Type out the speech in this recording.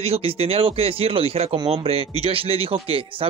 Dijo que si tenía algo que decir lo dijera como hombre, y Josh le dijo que, ¿sabe?